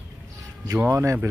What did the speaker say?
जवान है।